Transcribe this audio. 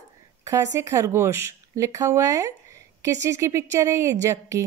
ख से खरगोश लिखा हुआ है। किस चीज़ की पिक्चर है ये? जग की।